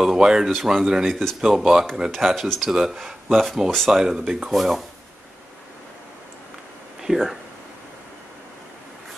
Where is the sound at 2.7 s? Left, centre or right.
Centre.